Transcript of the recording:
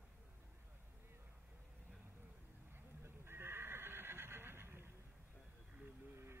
Le.